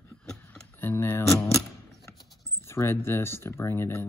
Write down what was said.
And now thread this to bring it in.